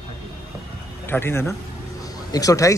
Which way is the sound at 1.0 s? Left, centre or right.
Centre.